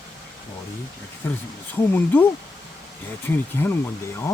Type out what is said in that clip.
머리 이렇게 들었습니다. 소문도 대충 이렇게 해놓은 건데요.